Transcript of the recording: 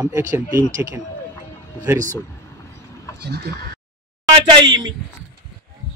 Action being taken very soon. Anything? Bata imi.